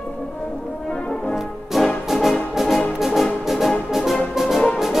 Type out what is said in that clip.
(no speech)